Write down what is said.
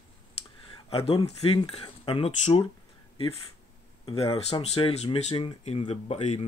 I don't think, I'm not sure if there are some sails missing in the